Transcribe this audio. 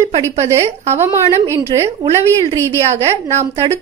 படிப்பது அவமானம் என்று உளவியல் ரீதியாக நாம் தடுக்க.